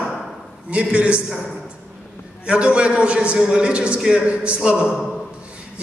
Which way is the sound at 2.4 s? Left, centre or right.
Right.